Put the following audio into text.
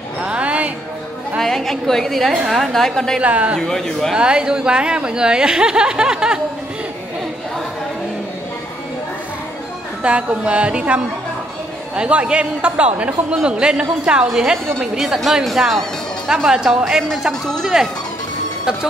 Đấy. Đấy, anh cười cái gì đấy hả? Đấy, còn đây là Vui quá, vui quá. Đấy, vui quá nha mọi người. Chúng ta cùng đi thăm. Đấy, gọi cái em tóc đỏ này nó không có ngẩng lên, nó không chào gì hết, thì mình phải đi tận nơi mình chào. Ta và cháu em chăm chú chứ này. Tập trung.